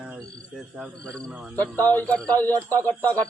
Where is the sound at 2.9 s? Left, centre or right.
Left.